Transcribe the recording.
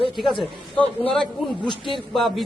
ঠিক আছে? তো ওনারা কোন গোষ্ঠীর বা।